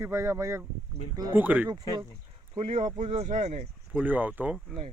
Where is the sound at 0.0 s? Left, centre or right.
Right.